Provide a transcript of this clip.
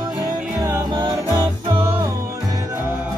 De mi amarga soledad.